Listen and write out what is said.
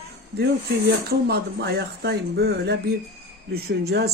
Diyor ki yıkılmadım, ayaktayım, böyle bir düşünce.